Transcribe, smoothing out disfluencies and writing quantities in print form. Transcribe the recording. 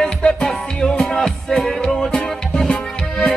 De pasión hace derroche.